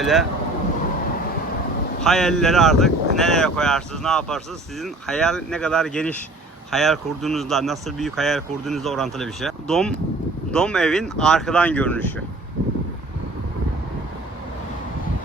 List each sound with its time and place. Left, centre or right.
0.0 s speech: centre
2.0 s speech: centre